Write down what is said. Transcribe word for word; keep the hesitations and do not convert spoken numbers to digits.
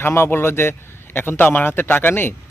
ঠাম্মা বললো যে এখন তো আমার হাতে টাকা নেই।